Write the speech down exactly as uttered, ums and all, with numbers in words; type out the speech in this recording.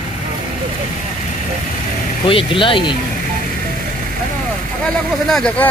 Kuya July. Ano? Akala ko ba sa Naga ka?